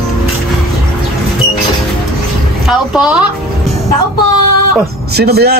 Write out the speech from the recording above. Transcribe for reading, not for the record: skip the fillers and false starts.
Tao po? Tao po! Oh, sino ba yan?